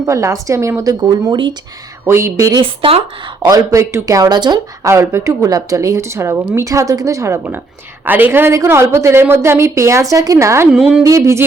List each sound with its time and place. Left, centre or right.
0.0 s a woman's voice: right
1.3 s speech: right
2.0 s a woman's voice: right
2.5 s speech: right
3.4 s speech: right
4.3 s speech: right
4.8 s a woman's voice: right
5.5 s a woman's voice: right
8.0 s a woman's voice: right
10.7 s a woman's voice: centre
11.0 s a woman's voice: right